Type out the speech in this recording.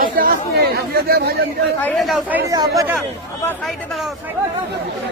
সাইডে যাও, সাইডে যাও, আব্বা যা, আব্বা সাইডে দাঁড়াও, সাইডে।